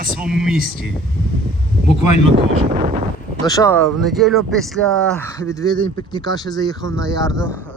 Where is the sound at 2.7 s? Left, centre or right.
Right.